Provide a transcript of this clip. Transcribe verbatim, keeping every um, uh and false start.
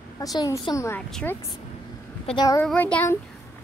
I'll show you some of my tricks. Put the hoverboard down.